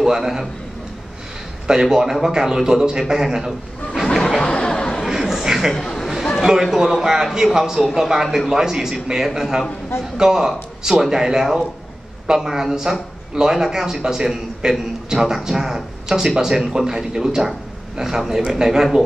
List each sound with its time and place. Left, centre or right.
0.0 s a man's voice: centre
1.7 s a man's voice: centre
4.4 s a sound: centre
5.1 s a sound: centre
5.7 s speech: centre
6.4 s a man's voice: centre